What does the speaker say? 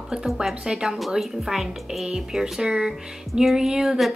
I'll put the website down below. You can find a piercer near you that